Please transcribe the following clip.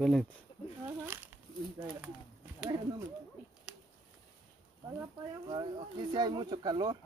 Aquí sí hay mucho calor.